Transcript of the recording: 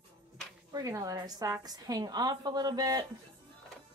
We're gonna let our socks hang off a little bit.